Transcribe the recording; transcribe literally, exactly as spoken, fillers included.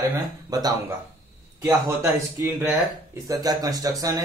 में बताऊंगा, क्या होता है स्क्रीन रैक, इसका क्या कंस्ट्रक्शन है।